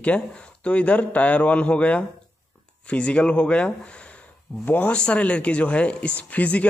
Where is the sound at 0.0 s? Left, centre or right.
Centre.